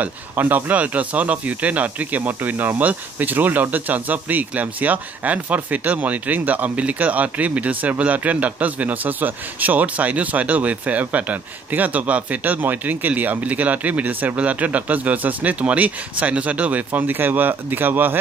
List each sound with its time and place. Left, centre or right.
0.0 s a man's voice: right